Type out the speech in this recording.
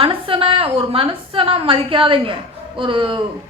மனுஷனை ஒரு மனுஷனாக மதிக்காதீங்க. ஒரு.